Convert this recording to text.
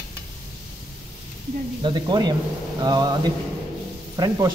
Now the corium on the front portion.